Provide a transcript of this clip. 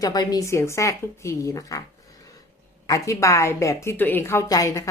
จะไปมีเสียงแทรกทุกทีนะคะ อธิบายแบบที่ตัวเองเข้าใจนะคะ